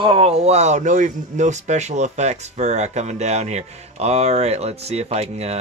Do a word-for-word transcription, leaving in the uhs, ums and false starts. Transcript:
Oh, wow, no even no special effects for uh, coming down here. All right, let's see if I can uh,